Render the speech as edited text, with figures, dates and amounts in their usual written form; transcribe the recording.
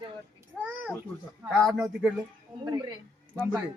ओतूरचा. काय आडनाव तिकडलं? उंबरे. उंबरे.